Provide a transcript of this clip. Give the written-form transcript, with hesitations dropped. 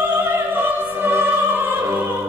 (no speech)